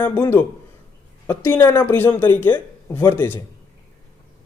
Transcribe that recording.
બુંદો અતિ નાના પ્રિઝમ તરીકે વર્તે છે.